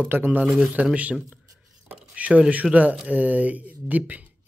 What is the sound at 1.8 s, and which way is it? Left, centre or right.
Stir, right.